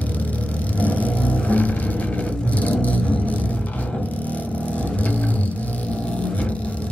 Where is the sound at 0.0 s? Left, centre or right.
Left.